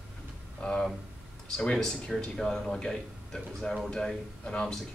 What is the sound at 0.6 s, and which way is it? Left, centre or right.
Speech, centre.